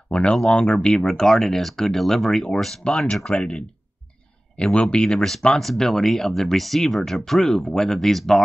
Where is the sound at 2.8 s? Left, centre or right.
Left.